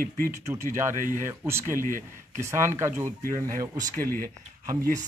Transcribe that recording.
पीठ टूटी जा रही है उसके लिए, किसान का जो उत्पीड़न है उसके लिए हम ये।